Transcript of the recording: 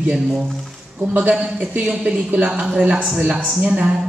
Mo. Kumbaga, ito yung pelikula, ang relax-relax niya na.